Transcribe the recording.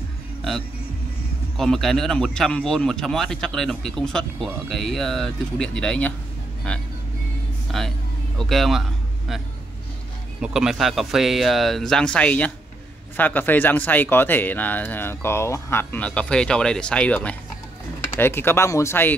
Còn một cái nữa là 100V 100W thì chắc đây là một cái công suất của cái tiêu thụ điện gì đấy nhá. Đấy. Đấy. Ok không ạ? Đấy. Một con máy pha cà phê rang xay nhá. Pha cà phê rang xay có thể là có hạt cà phê cho vào đây để xay được này. Đấy, thì các bác muốn xay.